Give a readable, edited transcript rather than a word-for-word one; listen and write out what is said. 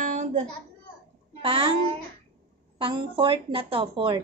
Pang fourth na to, fourth.